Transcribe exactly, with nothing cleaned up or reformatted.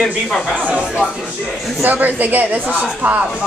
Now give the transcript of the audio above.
As sober as they get, this is just pop.